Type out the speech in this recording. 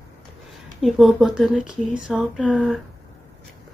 E vou botando aqui só pra.